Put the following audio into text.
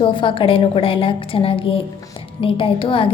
Sofa ಕಡೆಯೂ ಕೂಡ ಎಲ್ಲ ಚೆನ್ನಾಗಿ ನೀಟಾಯಿತು. ಹಾಗೆ.